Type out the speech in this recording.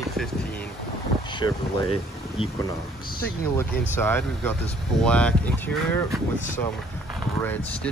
15 Chevrolet Equinox. Taking a look inside, we've got this black interior with some red stitching.